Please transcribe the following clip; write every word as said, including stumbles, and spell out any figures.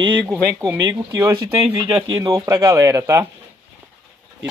Vem comigo que hoje tem vídeo aqui novo pra galera, tá? E